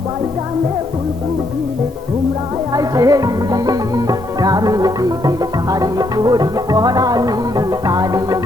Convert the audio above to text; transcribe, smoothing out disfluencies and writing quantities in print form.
বাইগানে ফুল ফুটিলে ঘুমরায় আইসে উড়ি, গ্রামীণ দিঘির শাড়ি পরি পরা নীলু তারি।